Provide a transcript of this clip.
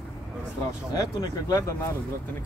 Strašno. Eto, neka gleda narod, brate, nek.